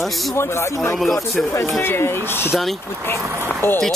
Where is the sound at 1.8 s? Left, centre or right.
Left.